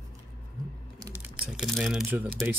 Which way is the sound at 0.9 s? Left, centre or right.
Centre.